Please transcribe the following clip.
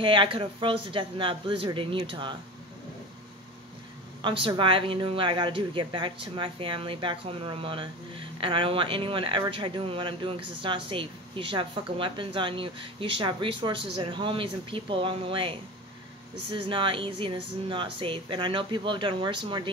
I could have froze to death in that blizzard in Utah. I'm surviving and doing what I gotta do to get back to my family, back home in Ramona. And I don't want anyone to ever try doing what I'm doing because it's not safe. You should have fucking weapons on you. You should have resources and homies and people along the way. This is not easy and this is not safe. And I know people have done worse and more